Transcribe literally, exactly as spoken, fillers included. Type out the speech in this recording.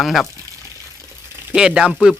งครับ เพศดำปื้อ